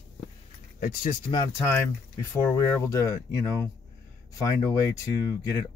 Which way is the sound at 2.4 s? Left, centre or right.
Centre.